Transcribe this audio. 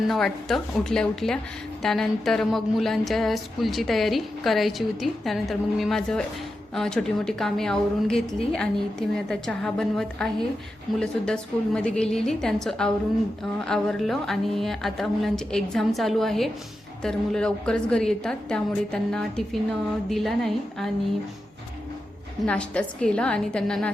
वाटतं उठल्या उठल्या. त्यानंतर मग मुलांच्या स्कूलची तयारी करायची होती. त्यानंतर मग मी माझं छोटी मोठी कामे आवरून घेतली आणि इथे मी आता चहा बनवत आहे. मुलंसुद्धा स्कूलमध्ये गेलेली, त्यांचं आवरलं आणि आता मुलांची एक्झाम चालू आहे, तर मुलं लवकरच घरी येतात, त्यामुळे त्यांना टिफिन दिला नाही आणि नाश्ताच केला आणि त्यांना.